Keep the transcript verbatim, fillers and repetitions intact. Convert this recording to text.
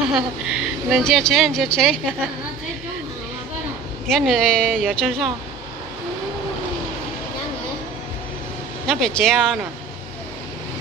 Mình chia chế chia chế. Thế này有证照。那别这样呢。